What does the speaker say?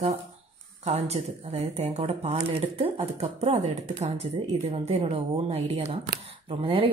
காஞ்சது, அதாவது தேங்காயோட பால் எடுத்து அதுக்கப்புறம் அதை எடுத்து காஞ்சது. இது வந்து என்னோடய ஓன் ஐடியா தான். ரொம்ப நேரம்.